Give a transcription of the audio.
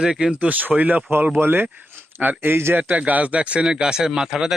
কিন্তু শৈলা ফল বলে। আর এই যে একটা গাছ দেখছেন, এই গাছের মাথাটা।